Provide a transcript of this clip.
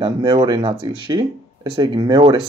მეორე ნაწილში, ესე იგი მეორე.